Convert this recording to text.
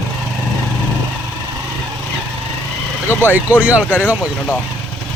ഇതൊക്കെ ബൈക്ക് ഓടിക്കുന്ന ആൾക്കാരെ സമ്മതിക്കണ്ടോ.